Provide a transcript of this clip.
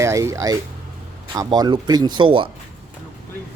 ไอ้บอลลูกกลิ้งโซ่อะ ลูกกลิ้ง